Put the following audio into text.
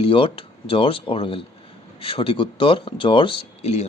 Eliot, George Orwell. সঠিক উত্তর George Eliot.